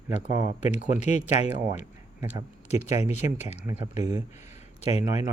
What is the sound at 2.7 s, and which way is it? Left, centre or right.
Speech, left.